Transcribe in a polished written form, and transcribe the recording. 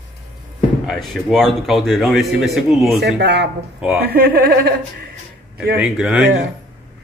Aí chegou a hora do caldeirão, esse vai ser guloso, Esse é hein? Brabo. Ó. É bem grande. É.